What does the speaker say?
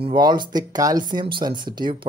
Involves the calcium sensitive.